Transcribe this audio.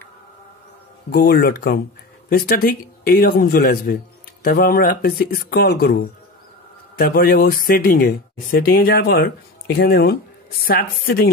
google.com। পেজটা ঠিক এইরকম চলে আসবে। তারপর আমরা পেজটি স্ক্রল করব, তারপর যাব সেটিংয়ে। সেটিংয়ে যাওয়ার পর এখানে দেখুন সার্চ সেটিং।